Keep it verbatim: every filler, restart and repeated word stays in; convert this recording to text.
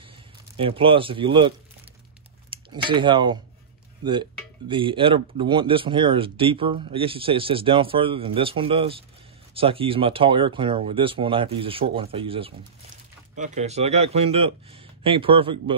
And plus, if you look, you see how the the the one this one here is deeper. I guess you'd say it sits down further than this one does. So I can use my tall air cleaner with this one. I have to use a short one if I use this one. Okay, so I got it cleaned up. Ain't perfect, but